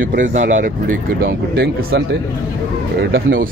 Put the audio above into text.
Président de la République donc dénk santé daf ne aussi.